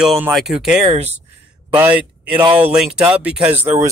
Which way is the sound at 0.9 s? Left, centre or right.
Right.